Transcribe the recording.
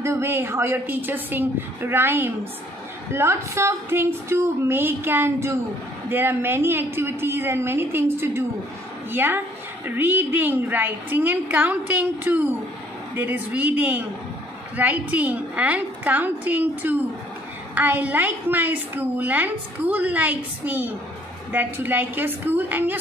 The way how your teachers sing rhymes. Lots of things to make and do. There are many activities and many things to do. Yeah, reading, writing and counting too. There is reading, writing and counting too. I like my school and school likes me. That you like your school and your